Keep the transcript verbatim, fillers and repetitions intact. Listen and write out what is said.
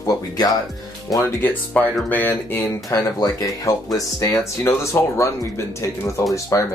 What we got. Wanted to get Spider-Man in kind of like a helpless stance. You know, this whole run we've been taking with all these Spider-Man.